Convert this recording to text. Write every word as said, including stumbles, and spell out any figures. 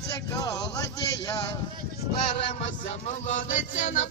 Колодія, зберемося, молодиці, на.